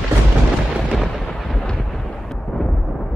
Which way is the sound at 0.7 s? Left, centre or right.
Centre.